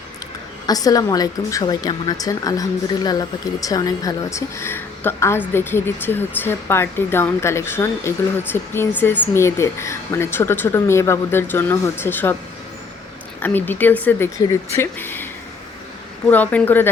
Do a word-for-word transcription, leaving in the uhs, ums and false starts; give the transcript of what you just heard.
আসসালামু আলাইকুম, সবাই কেমন আছেন? আলহামদুলিল্লাহ, আল্লাহ পাকের ইচ্ছা অনেক ভালো আছি। তো আজ দেখিয়ে দিচ্ছি হচ্ছে party gown collection. এগুলো হচ্ছে প্রিন্সেস মেয়েদের, মানে ছোট ছোট মেয়ে বাবুদের জন্য হচ্ছে সব। আমি ডিটেলসে দেখিয়ে দিচ্ছি, পুরো ওপেন করে।